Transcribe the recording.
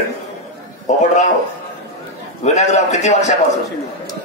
पोपटराव, विनायकराव किती वर्षापासून?